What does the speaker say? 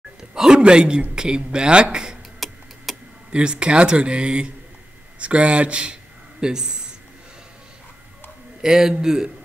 The Bone Menu came back. There's Caturday. Scratch this. And.